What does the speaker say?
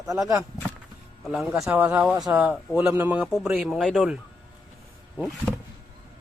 Talaga. Walang kasawa-sawa sa ulam ng mga pobre, mga idol.